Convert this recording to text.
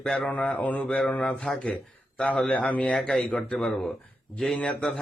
প্রেরণা অনুপ্রেরণা থাকে, তাহলে আমি একাই করতে পারবো। যেই নেতা।